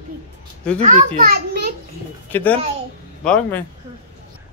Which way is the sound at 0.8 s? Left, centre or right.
Right.